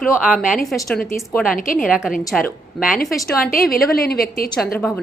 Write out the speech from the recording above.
ఆ మేనిఫెస్టోను తీసుకోవడానికి నిరాకరించారు. మేనిఫెస్టో అంటే విలువలేని వ్యక్తి చంద్రబాబు.